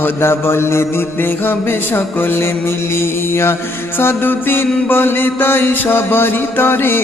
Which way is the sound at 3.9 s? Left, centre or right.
Left.